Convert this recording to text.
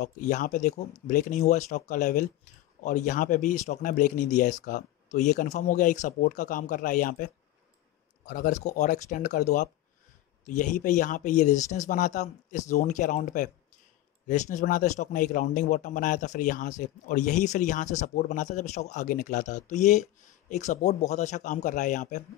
यहाँ पे देखो ब्रेक नहीं हुआ स्टॉक का लेवल, और यहाँ पे भी स्टॉक ने ब्रेक नहीं दिया इसका, तो ये कंफर्म हो गया, एक सपोर्ट का काम कर रहा है यहाँ पे। और अगर इसको और एक्सटेंड कर दो आप तो यहीं पे यहाँ पे ये रेजिस्टेंस बना था, इस जोन के अराउंड पे रेजिस्टेंस बना था, स्टॉक ने एक राउंडिंग बॉटम बनाया था फिर यहाँ से, और यही फिर यहाँ से सपोर्ट बना था जब स्टॉक आगे निकला था। तो ये एक सपोर्ट बहुत अच्छा काम कर रहा है यहाँ पे।